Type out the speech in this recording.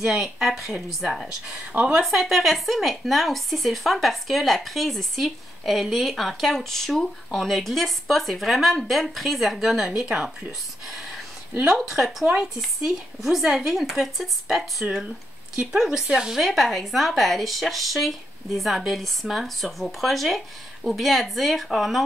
Bien après l'usage. On va s'intéresser maintenant aussi, c'est le fun parce que la prise ici, elle est en caoutchouc, on ne glisse pas, c'est vraiment une belle prise ergonomique en plus. L'autre pointe ici, vous avez une petite spatule qui peut vous servir par exemple à aller chercher des embellissements sur vos projets ou bien à dire « Oh non,